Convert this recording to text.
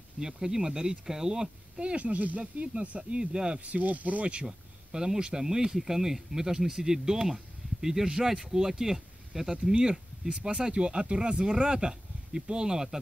Необходимо дарить кайло, конечно же, для фитнеса и для всего прочего. Потому что мы, хиканы, мы должны сидеть дома и держать в кулаке этот мир и спасать его от разврата и полного.